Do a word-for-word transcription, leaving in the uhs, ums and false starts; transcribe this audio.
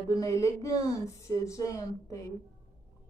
Na elegância, gente.